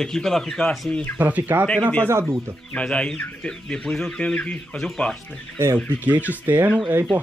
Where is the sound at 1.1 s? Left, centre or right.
Right.